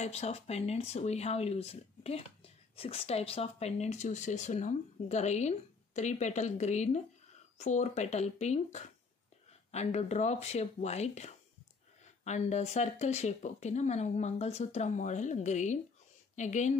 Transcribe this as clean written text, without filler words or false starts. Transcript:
Types of pendants we have used. Okay, 6 types of pendants use చేస్తున్నాం. Green, 3 petal green, 4 petal pink and drop shape white and circle shape. ఓకేనా, మనం మంగళసూత్రం model green again.